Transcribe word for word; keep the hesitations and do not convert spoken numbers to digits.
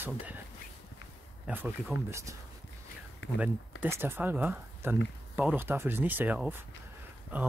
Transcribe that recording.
Und Erfolg gekommen bist. Und wenn das der Fall war, dann bau doch dafür das nächste Jahr auf.